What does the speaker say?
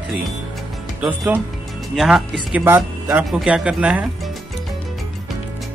3। दोस्तों यहाँ इसके बाद आपको क्या करना है,